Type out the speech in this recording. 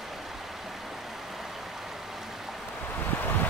(no speech)